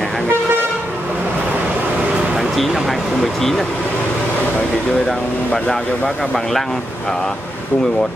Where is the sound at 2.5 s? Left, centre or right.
Centre.